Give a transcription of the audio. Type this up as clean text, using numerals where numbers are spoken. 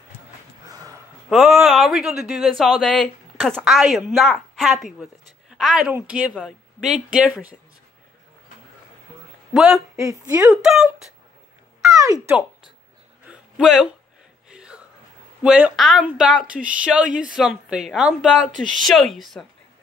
Oh, are we going to do this all day? Because I am not happy with it. I don't give a big difference. Well, if you don't, I don't. Well, I'm about to show you something. I'm about to show you something.